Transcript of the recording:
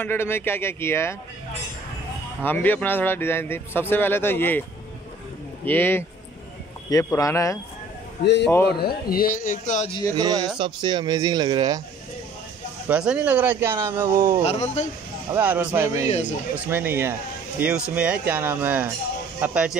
100 में क्या क्या किया है, हम भी अपना थोड़ा डिज़ाइन दी। सबसे पहले तो ये पुराना है, और ये एक तो आज ये करवाया, सबसे अमेजिंग लग रहा है। वैसा नहीं लग रहा है, क्या नाम है वो R15? अबे R15 नहीं, उसमें नहीं है, ये उसमें है, क्या नाम है, अपाचे।